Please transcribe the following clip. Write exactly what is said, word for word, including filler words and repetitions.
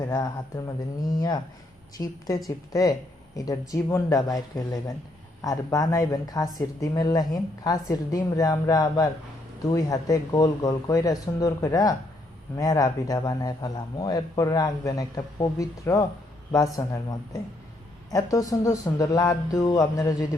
হাতের মধ্যে নিয়া চিপতে চিপতে এটার জীবনটা বাইর করে নেবেন আর বানাইবেন খাসির ডিমের লাহিন। খাসির ডিম রে আমরা আবার দুই হাতে গোল গোল কইরা সুন্দর কইরা মেরা পিঠা বানায় ফেলামু। এরপর রাখবেন একটা পবিত্র বাসনের মধ্যে। এত সুন্দর সুন্দর লাড্ডু আপনারা যদি।